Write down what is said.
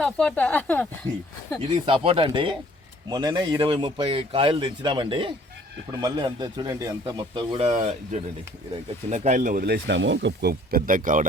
సపోటా. ఇది సపోటా అండి. మొన్ననే 20-30 కాయలు తెచ్చినామండి. ఇప్పుడు మళ్ళీ అంత చూడండి, అంత మొత్తం కూడా ఇది చూడండి. ఇక్కడ ఇంకా చిన్న కాయలను వదిలేసినాము పెద్ద కావడానికి.